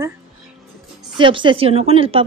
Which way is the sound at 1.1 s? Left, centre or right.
Centre.